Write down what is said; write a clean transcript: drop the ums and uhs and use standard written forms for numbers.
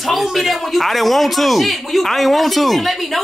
Told me that when you I didn't want to. I ain't want to. Let me know.